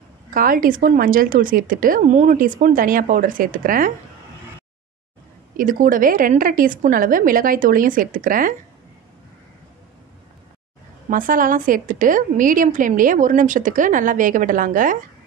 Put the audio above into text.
1/4 teaspoon மஞ்சள் தூள் சேர்த்துட்டு 3 டீஸ்பூன் தனியா பவுடர் சேர்த்துக்கிறேன். இது கூடவே 2.5 டீஸ்பூன் அளவு மிளகாய் தூளையும் சேர்த்துக்கிறேன். மசாலாலாம் சேர்த்துட்டு மீடியம் ஃப்ளேம்லேயே ஒரு நிமிஷத்துக்கு நல்லா வேக விடலாங்க.